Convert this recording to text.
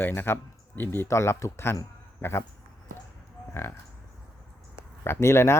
นะครับ ยินดีต้อนรับทุกท่านนะครับ แบบนี้เลยนะ